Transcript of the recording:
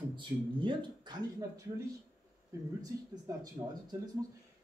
Funktioniert, kann ich natürlich, bemüht sich des Nationalsozialismus,